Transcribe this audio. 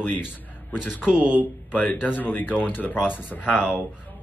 Beliefs, which is cool, but it doesn't really go into the process of how.